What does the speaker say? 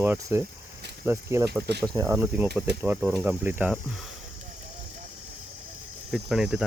Watts plus கீழே 10% 638 what வரும். கம்ப்ளீட்டாக ஃபிட் பண்ணிவிட்டு.